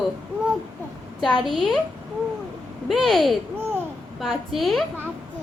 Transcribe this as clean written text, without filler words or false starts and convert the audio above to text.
চারে বেত, পাঁচে।